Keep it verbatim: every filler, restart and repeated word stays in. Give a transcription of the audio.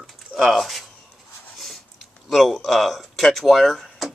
Uh, little uh, catch wire.